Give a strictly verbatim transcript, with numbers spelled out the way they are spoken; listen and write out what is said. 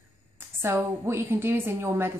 So what you can do is in your meditation,